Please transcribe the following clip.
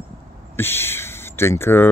Ich denke,